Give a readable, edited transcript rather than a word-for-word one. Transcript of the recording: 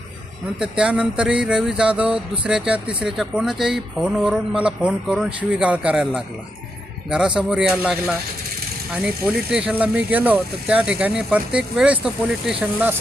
नंतर त्यानंतरही रवी जाधव दुसऱ्याच्या तिसऱ्याच्या कोणाच्याही फोनवरून मला फोन करून शिवीगाळ करायला लागला, घरासमोर यायला लागला आणि पोलीस स्टेशनला मी गेलो तर त्या ठिकाणी प्रत्येक वेळेस तो पोलीस स्टेशनला.